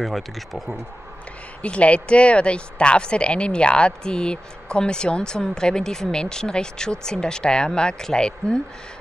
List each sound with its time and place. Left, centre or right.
0.0 s speech: centre
1.6 s speech: left